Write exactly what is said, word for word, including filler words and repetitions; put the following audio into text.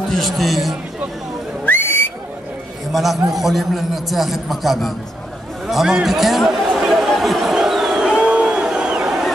אשתי אם אנחנו יכולים לנצח את מכבי. אמרתי כן.